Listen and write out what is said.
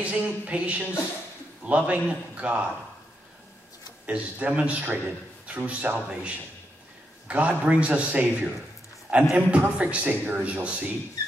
Amazing patience, loving God is demonstrated through salvation. God brings a Savior, an imperfect Savior, as you'll see.